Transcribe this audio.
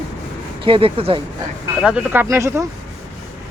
খেয়ে দেখতে চাই। রাজু, একটু কাপ নিয়ে এসো তো।